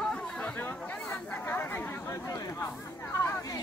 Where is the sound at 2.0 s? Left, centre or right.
Left.